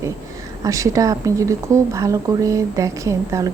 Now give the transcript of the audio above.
আর সেটা আপনি যদি খুব ভালো করে দেখেন তাহলে।